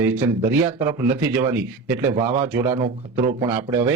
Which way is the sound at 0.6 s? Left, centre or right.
Centre.